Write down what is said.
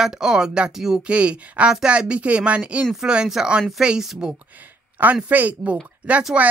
.org.uk after I became an influencer on Facebook, on Fakebook. That's why